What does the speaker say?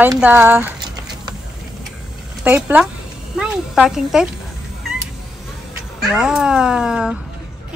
Find the tape lang? Packing tape. Wow.